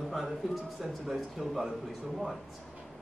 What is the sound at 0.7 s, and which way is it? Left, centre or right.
Speech, centre.